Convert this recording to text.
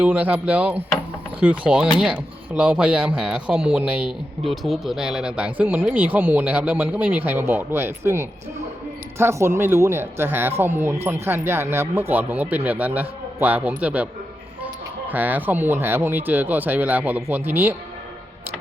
รู้นะครับ แล้ว คือของอย่างเงี้ยเราพยายามหาข้อมูลใน YouTube หรือในอะไรต่างๆ ซึ่งมันไม่มีข้อมูลนะครับ แล้วมันก็ไม่มีใครมาบอกด้วย ซึ่ง ถ้าคนไม่รู้เนี่ยจะหาข้อมูลค่อนข้างยากนะครับ เมื่อก่อนผมก็เป็นแบบนั้นนะ กว่าผมจะแบบ หาข้อมูลหาพวกนี้เจอก็ใช้เวลาพอสมควรทีนี้